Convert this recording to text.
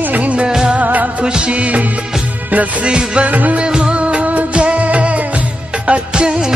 نه آ خوشي نصيبن ۾ منهنجي اچي.